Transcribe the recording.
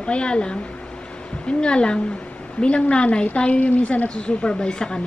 Kaya lang, yun nga lang, bilang nanay, tayo yung minsan nagsusupervise sa kanila.